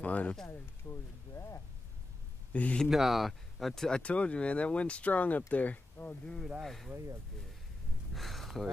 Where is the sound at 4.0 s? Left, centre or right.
Left.